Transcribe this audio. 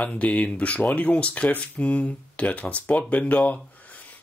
An den Beschleunigungskräften der Transportbänder.